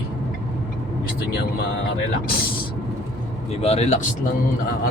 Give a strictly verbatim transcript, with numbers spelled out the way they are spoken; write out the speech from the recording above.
Gusto niyang ma-relax. Di ba? Relax lang, nakaka.